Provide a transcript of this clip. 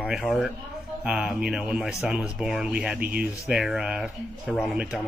My heart. You know, when my son was born, we had to use the Ronald McDonald.